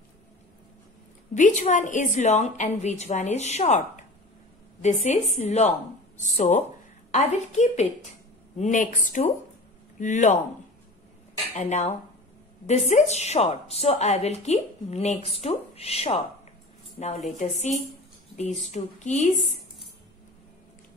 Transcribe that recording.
Which one is long and which one is short? This is long. So I will keep it next to long. And now this is short. So I will keep next to short. Now let us see these two keys.